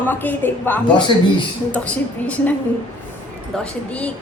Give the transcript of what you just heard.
আমাকেই দেখবা। 10-এ 20। 10-এ 20 না, 10-এ দিক।